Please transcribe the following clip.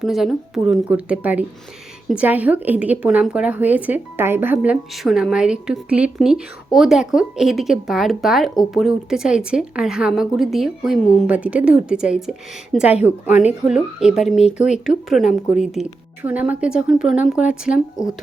যেন পূরণ করতে পারি। যাই হোক, এইদিকে প্রণাম করা হয়েছে, তাই ভাবলাম সোনা মায়ের একটু ক্লিপ নিই। ও দেখো এইদিকে বারবার ওপরে উঠতে চাইছে আর হামাগুড়ি দিয়ে ওই মোমবাতিটা ধরতে চাইছে। যাই হোক, অনেক হলো, এবার মেয়েকেও একটু প্রণাম করিয়ে দিই। সোনামাকে যখন প্রণাম করাচ্ছিলাম ও তো